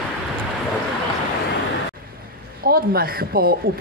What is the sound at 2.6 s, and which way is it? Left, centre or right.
Speech, right.